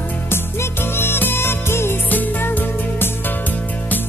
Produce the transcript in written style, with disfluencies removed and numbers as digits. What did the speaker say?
Ne kine ki synrang.